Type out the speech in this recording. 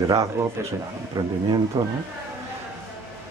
Liderazgo, pues, emprendimiento, ¿no?